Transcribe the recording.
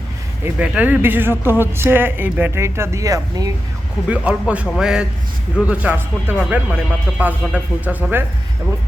এই ব্যাটারির বিশেষত্ব হচ্ছে এই ব্যাটারিটা দিয়ে আপনি খুবই অল্প সময়ে দ্রুত চার্জ করতে পারবেন, মানে মাত্র 5 ঘন্টায় ফুল চার্জ হবে এবং।